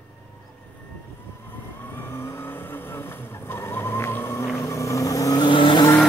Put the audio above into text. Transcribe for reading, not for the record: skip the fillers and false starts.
(no speech)